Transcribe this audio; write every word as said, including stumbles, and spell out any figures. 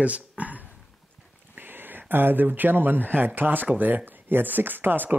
Uh, the gentleman had classical there. He had six classical.